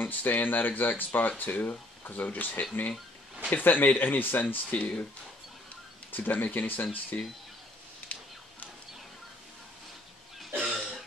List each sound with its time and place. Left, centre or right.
0.0 s speech: left
4.7 s speech: left
6.1 s speech: left
10.6 s a sound: centre